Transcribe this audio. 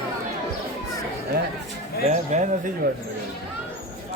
મેં નથી જોવા.